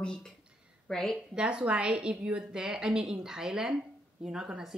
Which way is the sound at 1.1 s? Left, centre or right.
Centre.